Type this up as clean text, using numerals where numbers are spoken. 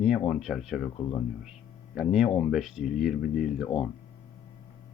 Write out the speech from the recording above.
Niye 10 çerçeve kullanıyoruz? Yani niye 15 değil, 20 değil de 10?